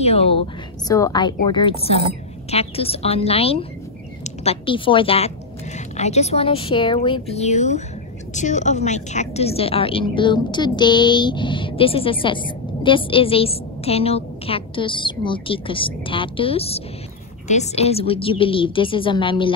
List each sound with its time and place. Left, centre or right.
0.0 s a woman's voice: centre